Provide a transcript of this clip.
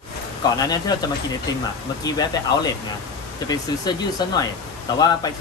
ก่อนหน้านี้ที่เราจะมากินไอติมอ่ะ เมื่อกี้แวะไป outlet ไงจะไปซื้อเสื้อยืดซะหน่อย แต่ว่าไป